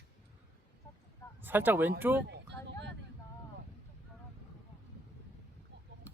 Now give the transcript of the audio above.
살짝 왼쪽.